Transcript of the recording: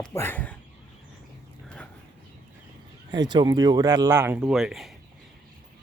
ให้ชมวิวด้านล่างด้วย